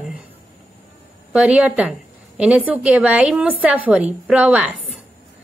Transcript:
પર્યટન એને શું કહેવાય? મુસાફરી, પ્રવાસ.